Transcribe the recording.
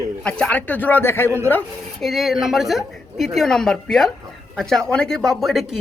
আচ্ছা, আরেকটা জোড়া দেখাই বন্ধুরা। এই যে নাম্বার হচ্ছে তৃতীয় নাম্বার পেয়ার। আচ্ছা, অনেকেই ভাববো এটা কি?